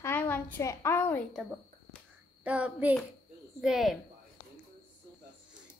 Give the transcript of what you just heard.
I want to read the book, The Big Game.